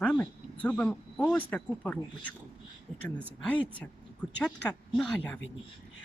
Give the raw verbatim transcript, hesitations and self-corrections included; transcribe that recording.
Вами зробимо ось таку поробочку, яка називається "Курчатка на галявині".